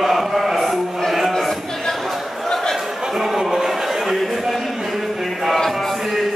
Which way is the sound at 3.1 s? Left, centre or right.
Centre.